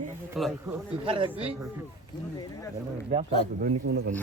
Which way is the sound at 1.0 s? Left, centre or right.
Centre.